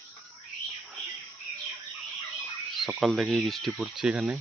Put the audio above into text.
সকাল থেকেই বৃষ্টি পড়ছে এখানে।